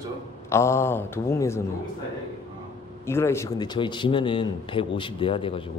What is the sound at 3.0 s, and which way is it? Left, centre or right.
A man's voice, centre.